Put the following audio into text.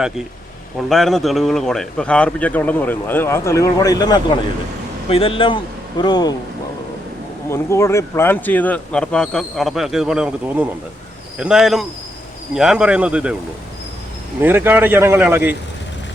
ആക്കി ഉണ്ടായിരുന്ന തെളിവുകൾ കൂടെ ഇപ്പോൾ ഹാർപ്പിക്കൊക്കെ ഉണ്ടെന്ന് പറയുന്നു, അത് ആ തെളിവുകൾ കൂടെ ഇല്ലെന്നാക്കുകയാണ് ചെയ്തത്. അപ്പോൾ ഇതെല്ലാം ഒരു മുൻകൂട്ടി പ്ലാൻ ചെയ്ത് നടപ്പാക്കിയതുപോലെ നമുക്ക് തോന്നുന്നുണ്ട്. എന്തായാലും ഞാൻ പറയുന്നത് ഇതേ ഉള്ളൂ, നീറിക്കാട് ജനങ്ങളെ ഇളകി.